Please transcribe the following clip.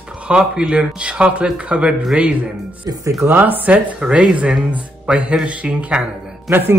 Popular chocolate covered raisins. It's the Glosette Raisins by Hershey in Canada. Nothing